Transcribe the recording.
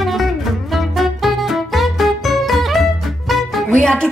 We had to